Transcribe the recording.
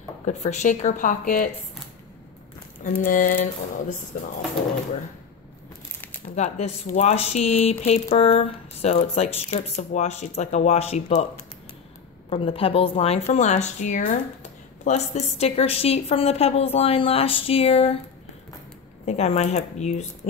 Good for shaker pockets. And then, oh no, this is gonna all fall over. I've got this washi paper. So it's like strips of washi. It's like a washi book from the Pebblez line from last year. Plus the sticker sheet from the Pebblez line last year. I think I might have used,